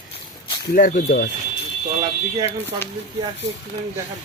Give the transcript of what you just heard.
Clear করে দেওয়া আছে। তলার দিকে এখন কতদূর কি আছে একটুখানি দেখার।